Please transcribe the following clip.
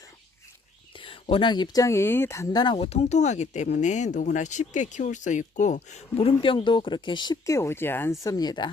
워낙 입장이 단단하고 통통하기 때문에 누구나 쉽게 키울 수 있고 무름병도 그렇게 쉽게 오지 않습니다.